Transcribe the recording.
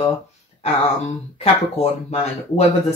Capricorn man, whoever the